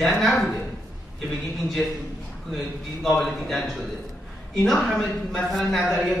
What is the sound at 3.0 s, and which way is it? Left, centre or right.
A man's voice, centre.